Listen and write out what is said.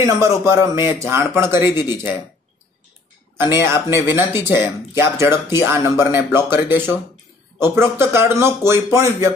Number ઉપર મેં જાણ પણ કરી દીધી છે અને આપને વિનંતી છે કે આપ ઝડપથી આ નંબરને બ્લોક કરી દેશો. ઉપરોક્ત કાર્ડનો કોઈ પણ વ્યક્તિ.